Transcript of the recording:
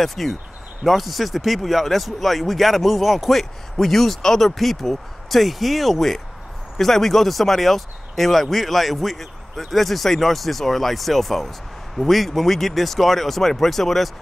F you. Narcissistic people, you all, that's like, we got to move on quick. We use other people to heal with. It's like we go to somebody else and let's just say narcissists are like cell phones. When we get discarded or somebody breaks up with us,